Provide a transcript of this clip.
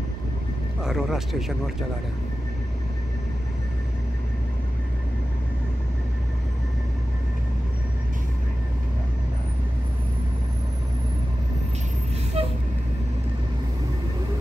अरोरा स्टेशनवरच्या गाड्या.